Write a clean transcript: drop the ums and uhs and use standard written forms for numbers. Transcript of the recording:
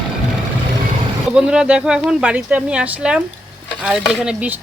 তো বন্ধুরা দেখো এখন বাড়িতে আমি আসলাম, আর যেখানে বৃষ্টি।